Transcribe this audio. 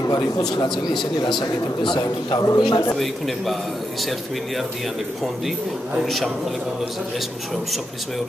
იყო 9 წელი ისინი რას აკეთებდნენ საერთოდ მთავრობაში. იქნება ის 1 მილიარდიანი ფონდი, რომლის ჩამოყალიბებაზე დღეს მუშაობს სოფლის.